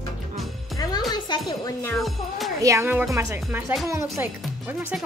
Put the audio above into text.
I'm on my second one now. Yeah, I'm gonna work on my second. My second one looks like, where's my second